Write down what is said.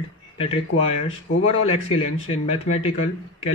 that requires overall excellence in mathematical,